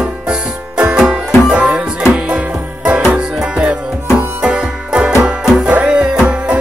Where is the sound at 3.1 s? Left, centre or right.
Centre.